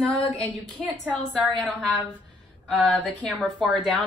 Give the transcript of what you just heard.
Snug, and you can't tell, sorry, I don't have the camera far down.